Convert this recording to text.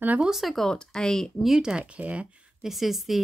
And I've also got a new deck here. This is the